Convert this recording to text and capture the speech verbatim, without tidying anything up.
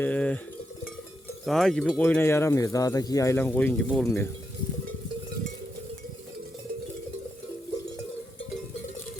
Ee, dağ gibi koyuna yaramıyor. Dağdaki yaylan koyun gibi olmuyor.